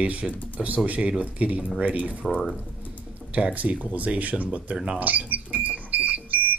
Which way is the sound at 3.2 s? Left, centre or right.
Left.